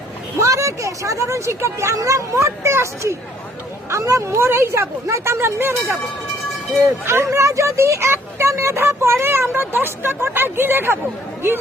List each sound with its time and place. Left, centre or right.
0.3 s speech: right
4.3 s speech: right
7.1 s speech: right